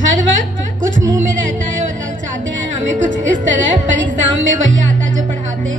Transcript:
हर वक्त कुछ मुंह में रहता है और ललचाते हैं हमें कुछ इस तरह, पर एग्जाम में वही आता जो पढ़ाते हैं।